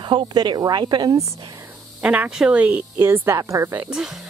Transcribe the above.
Hope that it ripens and actually is that perfect.